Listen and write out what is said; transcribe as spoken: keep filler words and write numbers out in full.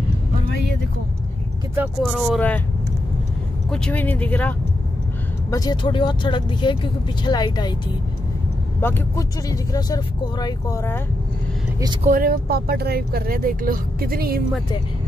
और भाई ये देखो कितना कोहरा हो रहा है, कुछ भी नहीं दिख रहा, बस ये थोड़ी बहुत सड़क दिखे क्योंकि पीछे लाइट आई थी, बाकी कुछ नहीं दिख रहा, सिर्फ कोहरा ही कोहरा है। इस कोहरे में पापा ड्राइव कर रहे हैं, देख लो कितनी हिम्मत है।